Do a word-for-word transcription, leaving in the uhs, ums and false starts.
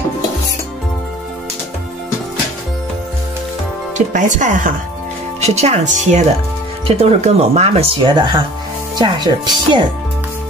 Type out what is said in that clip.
这白菜哈是这样切的，这都是跟我妈妈学的哈，这样是片。